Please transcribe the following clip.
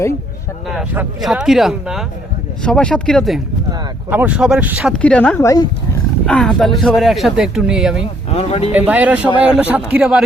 ভাই সাতক্ষীরা, সবাই সাতক্ষীরাতে? আমার সবার সাতক্ষীরা না ভাই? তাহলে সবাই একসাথে একটু নিই আমি। এই ভাইয়েরা সবাই হলো সাতক্ষীরা বাড়ি।